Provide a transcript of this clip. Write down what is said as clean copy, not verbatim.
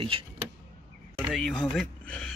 So there you have it.